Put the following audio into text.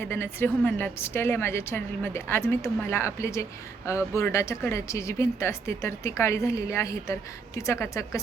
Dhanashree home and lifestyle या माझ्या चॅनलमध्ये. आज मी तुम्हाला आपले जे बोर्डाच्या कडाची जी भिंत असते तर ती काळी झालेली आहे, तर ती चकाचक.